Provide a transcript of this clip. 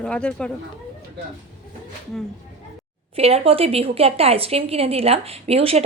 আদর করো। ফেরার পথে বিহুকে একটা আইসক্রিম কিনে দিলাম। বিহু সেটা।